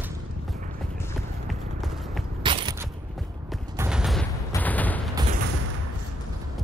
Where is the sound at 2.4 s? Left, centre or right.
Centre.